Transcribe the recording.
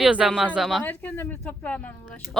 Zaman zaman. Erkenden bir toprağla uğraşıyor.